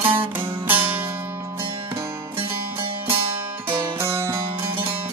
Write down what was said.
(no speech)